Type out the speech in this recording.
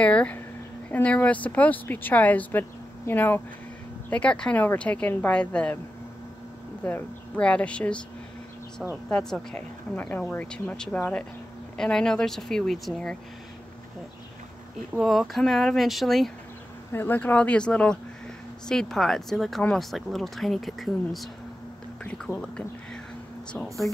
And there was supposed to be chives, but you know, they got kind of overtaken by the radishes, so that's okay. I'm not going to worry too much about it. And I know there's a few weeds in here, but it will come out eventually. But look at all these little seed pods. They look almost like little tiny cocoons. They're pretty cool looking. So they're